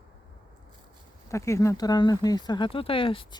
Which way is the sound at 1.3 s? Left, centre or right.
Centre.